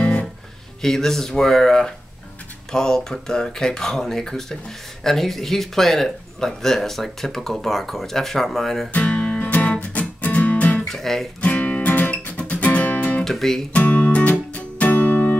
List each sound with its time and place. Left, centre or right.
0.0 s music: left
0.8 s speech: centre
8.9 s music: left
10.9 s speech: centre
11.4 s music: left
13.2 s speech: centre
13.7 s music: left